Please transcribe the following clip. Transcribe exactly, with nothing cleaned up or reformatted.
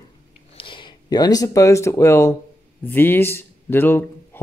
You're only supposed to oil these little